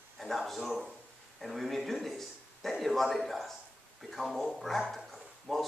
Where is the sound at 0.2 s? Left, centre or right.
Centre.